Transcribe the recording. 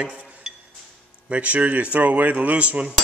Make sure you throw away the loose one.